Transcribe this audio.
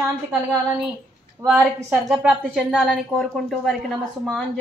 శాంతి కలగాలని, వారికి స్వర్గప్రాప్తి చెందాలని కోరుకుంటూ వారికి నమస్సుమాంజలి.